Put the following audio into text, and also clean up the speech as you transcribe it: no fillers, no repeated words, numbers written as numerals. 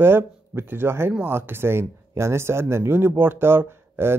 باتجاهين معاكسين. يعني هسه عندنا ال uniporter.